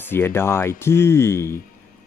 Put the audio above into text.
เสียดายที่